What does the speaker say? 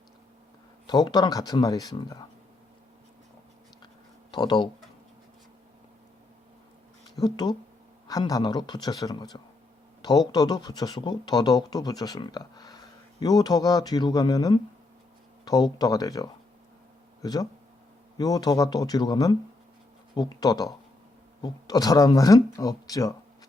더욱더랑 같은 말이 있습니다. 더더욱. 이것도 한 단어로 붙여 쓰는 거죠. 더욱더도 붙여 쓰고 더더욱도 붙여 씁니다. 요 더가 뒤로 가면은 더욱더가 되죠. 그죠? 요 더가 또 뒤로 가면 욱더더. 욱더더란 말은 없죠.